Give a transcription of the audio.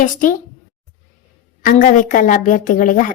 ST ಅಂಗವಿಕಲ ಅಭ್ಯರ್ಥಿಗಳಿಗೆ.